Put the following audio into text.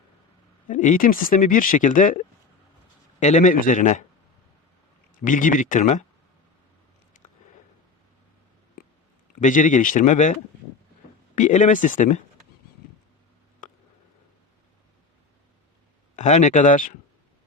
Yani eğitim sistemi bir şekilde eleme üzerine bilgi biriktirme, beceri geliştirme ve bir eleme sistemi. Her ne kadar